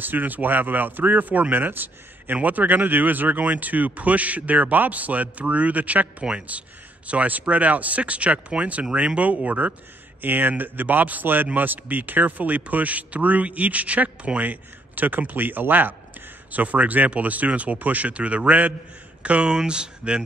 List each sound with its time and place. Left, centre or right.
0.0 s speech: right
2.3 s speech: right
10.2 s speech: right
16.5 s speech: right
19.5 s speech: right